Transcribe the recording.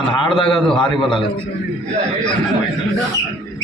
ನಾನು ಹಾಡಿದಾಗ ಅದು ಹಾರಿಬಲ್ ಆಗುತ್ತೆ.